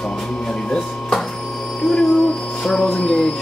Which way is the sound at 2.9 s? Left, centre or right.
Left.